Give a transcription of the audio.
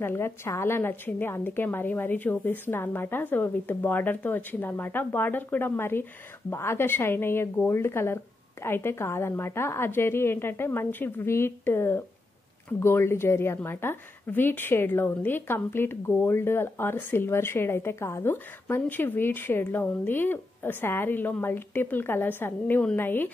పర్సనల్గా చాలా నచ్చింది, అందుకే మరీ మరీ చూపిస్తున్నా అనమాట. సో విత్ బార్డర్తో వచ్చింది అనమాట. బార్డర్ కూడా మరీ బాగా షైన్ అయ్యే గోల్డ్ కలర్ అయితే కాదనమాట. ఆ జరీ ఏంటంటే మంచి వీట్ గోల్డ్ జరీ అనమాట. వీట్ షేడ్లో ఉంది. Complete gold or silver shade అయితే కాదు, మంచి వీట్ షేడ్లో ఉంది. శారీలో మల్టిపుల్ కలర్స్ అన్నీ ఉన్నాయి.